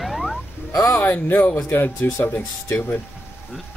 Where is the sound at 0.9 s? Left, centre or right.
Left.